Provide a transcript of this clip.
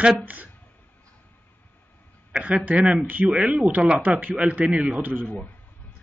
اخدت هنا QL وطلعتها QL تاني لل hot reservoir.